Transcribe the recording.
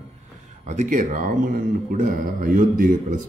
ಅದಕ್ಕೆ ರಾಮನನ್ನು ಕೂಡ ಅಯೋಧ್ಯೆಗೆ ಕಳಿಸ್ಬೇಕು.